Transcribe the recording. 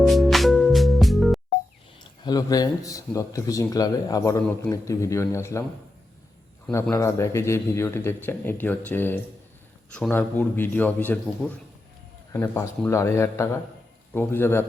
Hello friends, Dutta fishing ক্লাবে আবারও নতুন একটি ভিডিও নিয়ে আসলাম। এখন আপনারা ব্যাকে যে ভিডিওটি দেখছেন এটি হচ্ছে সোনারপুর বিডিও অফিসের পুকুর। এখানে পাস মূল্য 2500 টাকা। টোপ হিসাবে।